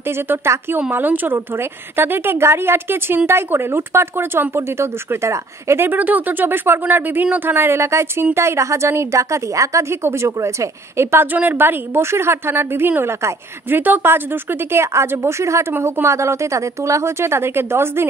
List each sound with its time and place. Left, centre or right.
0.0 s speech: right
5.9 s a woman's voice: right